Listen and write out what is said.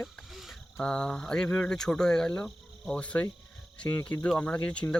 আজকের ভিডিওটা ছোটো হয়ে গেল অবশ্যই, কিন্তু আপনারা কিছু চিন্তা।